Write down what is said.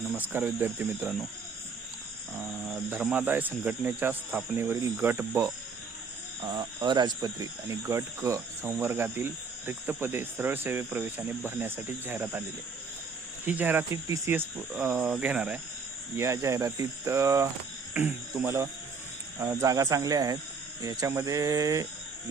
नमस्कार विद्यार्थी मित्रांनो, धर्मादाय संघटनेच्या स्थापनेवरील गट ब अराजपत्रित आणि गट क संवर्गातील रिक्त पदे सरळ सेवे प्रवेशाने भरण्यासाठी जाहिरात आलेली आहे. ही जाहिरात ही TCS घेणार आहे. या जाहिरातीत तुम्हाला जागा चांगल्या आहेत. याच्यामध्ये.